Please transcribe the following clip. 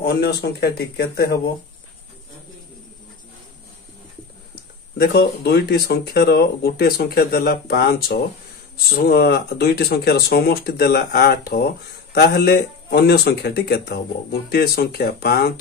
ଅନ୍ୟ ସଂଖ୍ୟାଟି କେତେ ହେବ? ଦେଖ, ଦୁଇଟି ସଂଖ୍ୟାର ଗୋଟିଏ ସଂଖ୍ୟା ଦେଲା 5, ଦୁଇଟି ସଂଖ୍ୟାର ସମଷ୍ଟି ଦେଲା 8, ତାହେଲେ ଅନ୍ୟ ସଂଖ୍ୟାଟି କେତେ ହବ? ଗୋଟିଏ ସଂଖ୍ୟା 5।